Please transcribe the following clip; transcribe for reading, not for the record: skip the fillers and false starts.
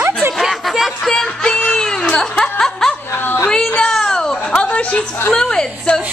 That's a consistent theme. We know. Although she's fluid, so.